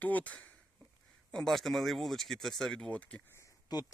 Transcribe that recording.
Тут, ну, бачите, малі вулички, це все відводки. Тут.